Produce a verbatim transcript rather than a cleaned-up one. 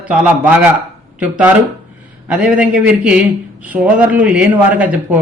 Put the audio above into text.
చాలా బాగా చెప్తారు. అదేవిధంగా వీరికి సోదరులు లేని వారుగా చెప్పుకో.